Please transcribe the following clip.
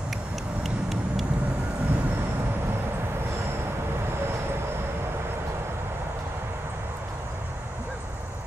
(no speech)